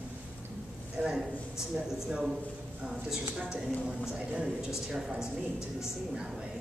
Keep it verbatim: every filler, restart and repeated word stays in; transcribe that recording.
And I, it's no, it's no uh, disrespect to anyone's identity, it just terrifies me to be seen that way.